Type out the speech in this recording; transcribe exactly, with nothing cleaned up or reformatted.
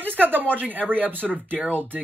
I just got done watching every episode of Daryl Dixon.